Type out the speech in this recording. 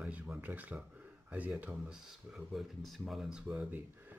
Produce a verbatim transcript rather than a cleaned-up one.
Elijah Drexler, Isaiah Thomas, Wilkins, Mullins, Worthy.